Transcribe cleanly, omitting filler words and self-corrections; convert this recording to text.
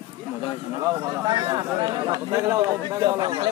মজা হৈছে ন?